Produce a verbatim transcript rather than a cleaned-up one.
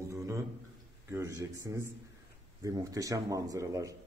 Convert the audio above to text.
Olduğunu göreceksiniz ve muhteşem manzaralar.